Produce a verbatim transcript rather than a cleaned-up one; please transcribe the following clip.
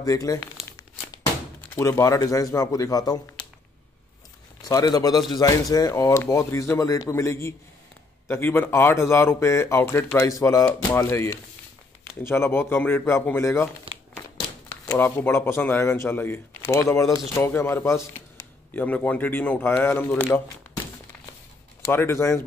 देख लें, पूरे बारह डिज़ाइन मैं आपको दिखाता हूँ। सारे ज़बरदस्त डिज़ाइंस हैं और बहुत रीज़नेबल रेट पे मिलेगी। तकरीबन आठ हज़ार रुपये आउटलेट प्राइस वाला माल है ये। इंशाल्लाह बहुत कम रेट पे आपको मिलेगा और आपको बड़ा पसंद आएगा इंशाल्लाह। ये बहुत ज़बरदस्त स्टॉक है हमारे पास, ये हमने क्वांटिटी में उठाया है अल्हम्दुलिल्लाह। सारे डिज़ाइन।